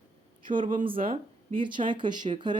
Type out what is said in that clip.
Çorbamıza 1 çay kaşığı karabiber